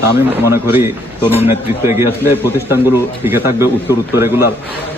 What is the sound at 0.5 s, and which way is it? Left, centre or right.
A man's voice, centre.